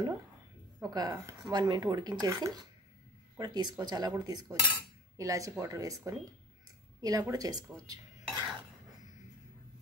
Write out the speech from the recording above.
ఒక 1 మినిట్ ఉడికించేసి కూడా తీసుకోవచ్చు, అలా కూడా తీసుకోవచ్చు. ఇలాచీ పౌడర్ వేసుకొని ఇలా కూడా చేసుకోవచ్చు.